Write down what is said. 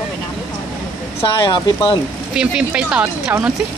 ใช่ครับพี่เปิ้ล ฟิล์มฟิล์มไปต่อแถวนั้นสิ